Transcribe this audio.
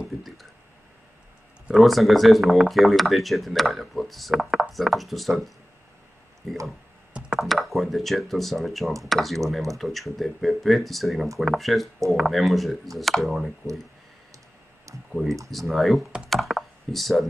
Upitnik. Prvo sam ga zeznuo, ovo Kelly D4 ne valja potez sad, zato što sad igram na konj D4, to sam već vam pokazivao, nema točka DP5 i sad igram konj F6, ovo ne može za sve one koji znaju. I sad